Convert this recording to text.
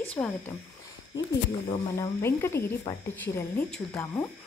స్వాగతం. ఈ వీడియోలో మనం వెంకటగిరి పట్టు చీరల్ని చూద్దాము.